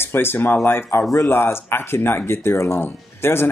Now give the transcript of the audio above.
Place in my life, I realized I cannot get there alone. There's an